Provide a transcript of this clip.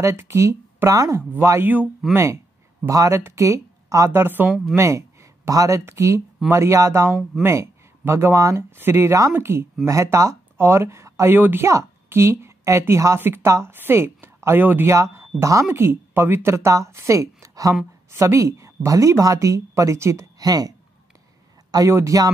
भारत की प्राण वायु में, भारत के आदर्शों में, भारत की मर्यादाओं में भगवान श्री राम की महत्ता और अयोध्या की ऐतिहासिकता से, अयोध्या धाम की पवित्रता से हम सभी भली भांति परिचित हैं। अयोध्या।